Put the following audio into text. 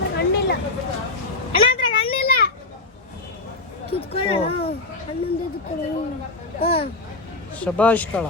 ಹಣ್ಣಿಲ್ಲ ಅಣ್ಣ, ಅದ್ರಾಗ ಹಣ್ಣಿಲ್ಲ. ಕಿತ್ಕೊಳ್ಳೋಣ ಹಣ್ಣೊಂದು ಕೊಡು. ಶಬಾಷ್ ಕಳ.